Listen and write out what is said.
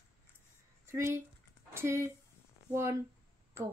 3, 2, 1, go.